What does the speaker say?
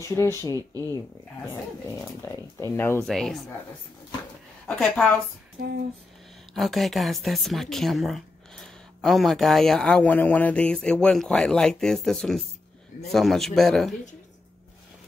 You that shit every goddamn day. They nose ass. Oh my God, that's my good. Okay, pause. Okay, guys, that's my camera. Oh my God, y'all, I wanted one of these. It wasn't quite like this. This one's so much better.